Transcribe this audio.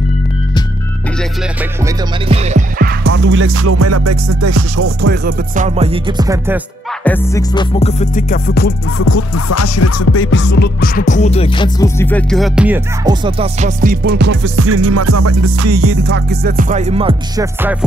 DJ Flip, make the money flip. Radu Relax Flow, Mailerbags sind echt, ich rauch teure, bezahl mal, hier gibt's keinen Test. S6 Mucke für Ticker, für Kunden, für Kunden, für Aschilets, für Babys und Nutten. Ich bin Kurde, grenzenlos, die Welt gehört mir. Außer das, was die Bullen konfiszieren. Niemals arbeiten bis 4, jeden Tag gesetzfrei, immer geschäftsreif.